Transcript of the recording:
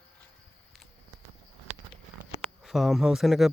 Farm ഹൗസിനൊക്കെ.